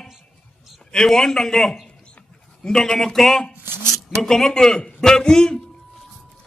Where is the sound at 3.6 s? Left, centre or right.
Right.